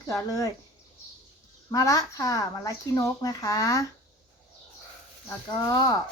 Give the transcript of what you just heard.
ขือเลย มะระค่ะมะระขี้นกนะคะ แล้วก็